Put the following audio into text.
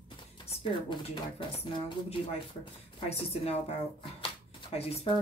Spirit, what would you like for us to know? What would you like for Pisces to know about Pisces?